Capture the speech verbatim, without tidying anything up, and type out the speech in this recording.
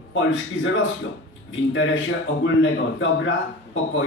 Polski z Rosją w interesie ogólnego dobra, pokoju.